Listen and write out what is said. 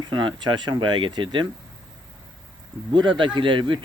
Samsun'a, Çarşamba'ya getirdim. Buradakileri.